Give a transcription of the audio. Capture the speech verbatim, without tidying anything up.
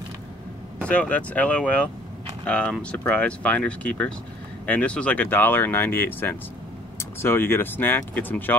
So that's L O L, um, surprise, Finders Keepers. And this was like a dollar and ninety-eight cents. So you get a snack, get some chocolate.